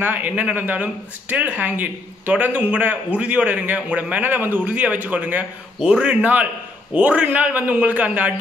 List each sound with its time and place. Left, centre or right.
0.0 s a man's voice: right
5.8 s a man's voice: centre